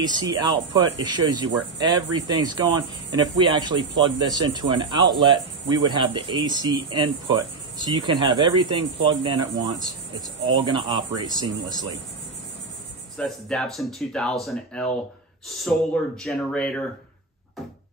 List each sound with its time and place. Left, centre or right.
0.0 s speech: centre
13.2 s speech: centre